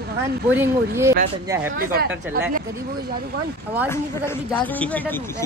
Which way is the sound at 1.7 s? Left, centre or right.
Right.